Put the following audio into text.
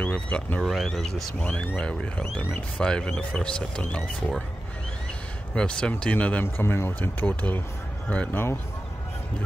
We've got no riders this morning, where we have them in 5 in the first set and now 4. We have 17 of them coming out in total right now.